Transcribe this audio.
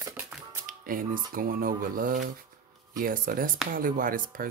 And it's going over love. Yeah, so that's probably why this person.